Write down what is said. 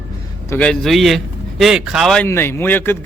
તો ગાઈસ, જોઈએ. એ ખાવાની નહીં, હું એક જ.